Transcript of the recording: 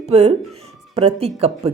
ಪ್ರತಿ ಕಪ್.